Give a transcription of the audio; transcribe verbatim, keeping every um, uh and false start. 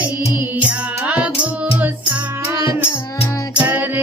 गुस्सा न कर।